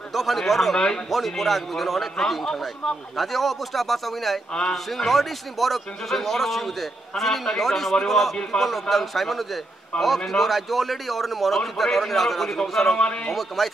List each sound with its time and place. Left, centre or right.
0.1 s a man's voice: centre
13.0 s a man's voice: left
13.3 s a man's voice: centre